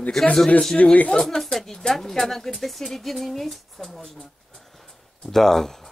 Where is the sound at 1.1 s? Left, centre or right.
Centre.